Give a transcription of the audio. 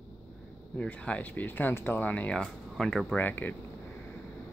There's high speed. It's not installed on a Hunter bracket.